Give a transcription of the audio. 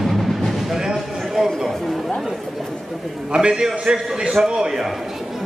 Galeazzo II, Amedeo VI di Savoia.